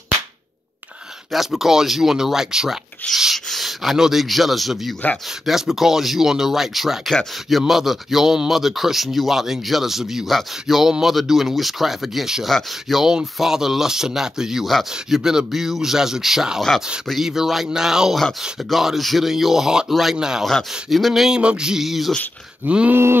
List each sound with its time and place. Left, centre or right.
1.3 s speech: centre
3.0 s rub: centre
3.3 s speech: centre
17.6 s music: centre
18.4 s speech: centre
20.4 s speech: centre
21.4 s music: centre
22.7 s music: centre